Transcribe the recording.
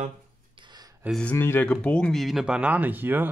Also sie sind wieder gebogen wie eine Banane hier.